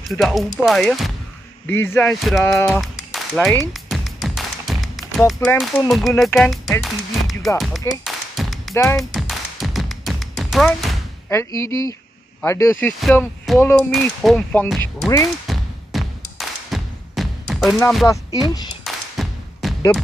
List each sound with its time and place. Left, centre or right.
0.0 s speech: centre
3.7 s music: centre
5.6 s speech: centre
8.0 s a sound: centre
8.7 s speech: centre
9.1 s tap: centre
11.2 s speech: centre
15.4 s a sound: centre
16.3 s music: centre
17.7 s speech: centre
18.0 s speech: centre
18.9 s thump: centre